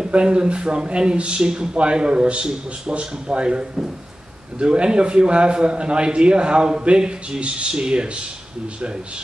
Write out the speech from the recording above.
Independent from any C compiler or C++ compiler. Do any of you have an idea how big GCC is these days?